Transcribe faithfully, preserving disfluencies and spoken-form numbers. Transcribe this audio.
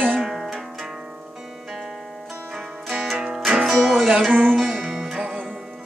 For that room in her heart.